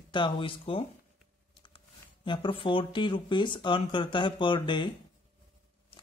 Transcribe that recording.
लिखता हूँ इसको। यहाँ पर 40 रुपीज अर्न करता है पर डे।